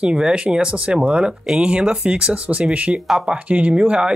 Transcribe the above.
Investing essa semana em renda fixa. Se você investir a partir de R$ 1.000,